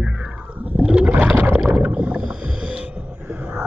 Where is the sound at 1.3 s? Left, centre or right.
Right.